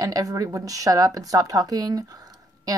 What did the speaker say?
And everybody wouldn't shut up and stop talking.